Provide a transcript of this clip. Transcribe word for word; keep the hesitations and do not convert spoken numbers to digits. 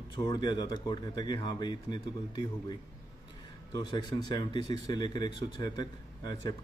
छोड़ दिया जाता। कोर्ट कहता है कि हाँ भाई, इतनी तो गलती हो गई। तो सेक्शन छिहत्तर से लेकर एक सौ छह तक चैप्टर।